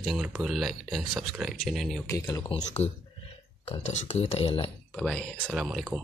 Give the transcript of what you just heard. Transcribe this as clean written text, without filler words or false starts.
Jangan lupa like dan subscribe channel ni, okey, kalau korang suka. Kalau tak suka, tak payah like. Bye bye. Assalamualaikum.